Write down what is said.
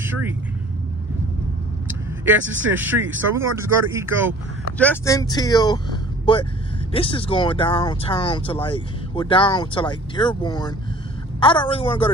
Street. Yes, it's in street. So we're gonna just go to Eco just until, but this is going downtown to like, well, down to like Dearborn. I don't really want to go to